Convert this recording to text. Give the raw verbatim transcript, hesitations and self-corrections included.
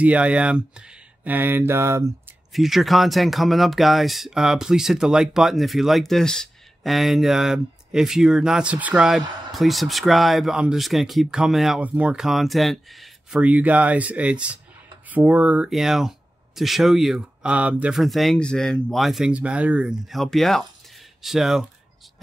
Z I M. And um, future content coming up, guys. Uh, please hit the like button if you like this. And uh, if you're not subscribed, please subscribe. I'm just gonna keep coming out with more content for you guys. It's for, you know, to show you um, different things and why things matter and help you out. So.